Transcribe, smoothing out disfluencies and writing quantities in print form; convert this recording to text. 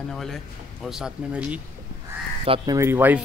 आने वाले हैं और साथ में मेरी वाइफ।